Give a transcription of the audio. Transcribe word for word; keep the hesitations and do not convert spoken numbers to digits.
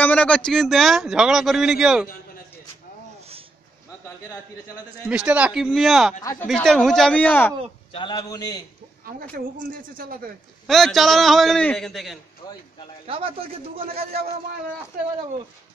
Camera করছি কিন্তু, হ্যাঁ, ঝগড়া করবি না কেউ। মিস্টার আকিব মিয়া, মিস্টার হুচা মিয়া। চালাবো নি। আমার কাছে হুকুম দিয়েছে চালাতে। এ চালানো হবে না। আবার তোকে দোকানে কাছে যাবো না, রাস্তায় যাবো।